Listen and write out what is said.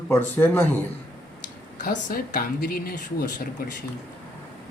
પડશે નહીં. ખાસ સાહેબ, કામગીરીને શું અસર પડશે?